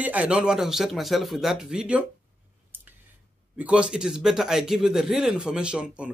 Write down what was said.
I don't want to associate myself with that video because it is better I give you the real information on